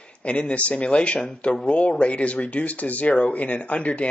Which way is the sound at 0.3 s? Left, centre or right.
Left.